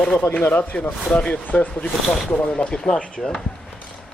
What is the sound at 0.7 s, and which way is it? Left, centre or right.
Speech, left.